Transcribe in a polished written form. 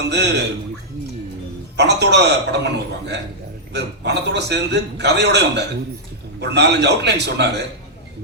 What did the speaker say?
வந்து பணத்தோட படம் பண்ண வருவாங்க. இது பணத்தோட சேர்ந்து கதையோட வந்தார். ஒரு நாலஞ்சு அவுட்லைன் சொன்னாரு.